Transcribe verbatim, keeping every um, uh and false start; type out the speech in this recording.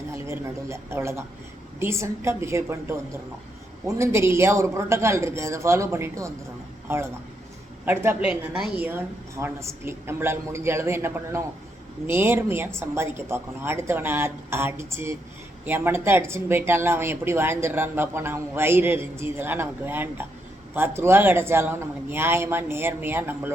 நாலு பேர் நடுவில், அவ்வளோதான். டீசெண்டாக பிஹேவ் பண்ணிட்டு வந்துடணும். ஒன்றும் தெரியலையா, ஒரு புரோட்டோக்கால் இருக்குது, அதை ஃபாலோ பண்ணிவிட்டு வந்துடணும், அவ்வளோதான். அடுத்தாப்புல என்னென்னா ஏர்ன் ஹானஸ்ட்லி. நம்மளால் முடிஞ்ச அளவு என்ன பண்ணணும், நேர்மையாக சம்பாதிக்க பார்க்கணும். அடுத்தவனை அடித்து என் பணத்தை அடிச்சுன்னு போயிட்டான்ல அவன் எப்படி வாழ்ந்துடுறான்னு பார்ப்போம், நான் அவன் வயிறு எரிஞ்சு இதெல்லாம் நமக்கு வேண்டாம். பத்து ரூபா கிடச்சாலும் நமக்கு நியாயமாக நேர்மையாக நம்மளோட.